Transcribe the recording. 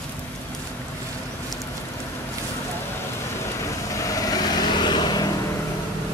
(no speech)